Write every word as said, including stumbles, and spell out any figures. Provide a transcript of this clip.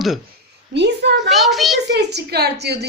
Nisan, aa, bu da ses çıkartıyordu.